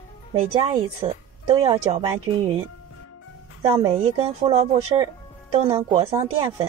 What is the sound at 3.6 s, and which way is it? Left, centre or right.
Speech, centre.